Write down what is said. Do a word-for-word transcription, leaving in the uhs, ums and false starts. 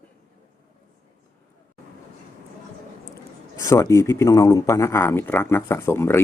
สวัสดีพี่พี่น้องๆลุงป้าน้าอามิตรรักนักสะสมเหรี